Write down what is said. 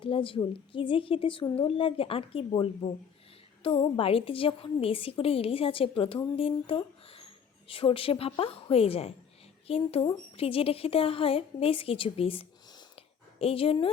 পাতলা ঝোল কী যে খেতে সুন্দর লাগে আর কি বলবো। তো বাড়িতে যখন বেশি করে ইলিশ আছে, প্রথম দিন তো সর্ষে ভাপা হয়ে যায়, কিন্তু ফ্রিজে রেখে দেওয়া হয় বেশ কিছু পিস। এই জন্য।